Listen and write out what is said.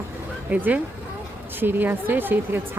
এই যে সিঁড়ি আছে, সিঁড়ি থেকে।